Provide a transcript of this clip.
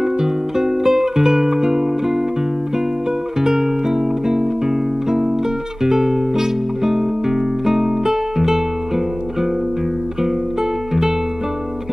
(no speech)